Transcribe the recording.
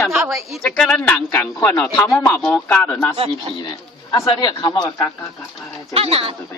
这佮咱人仝款哦，头毛嘛无剪就若死皮呢。啊，所以你若头毛共剪剪剪剪咧，这你就。